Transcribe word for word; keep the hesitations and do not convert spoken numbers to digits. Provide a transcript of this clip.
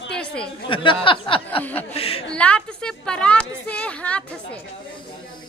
से, लात से, परात से, हाथ से।